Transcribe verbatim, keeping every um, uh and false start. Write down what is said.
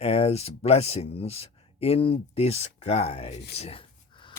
as blessings in disguise.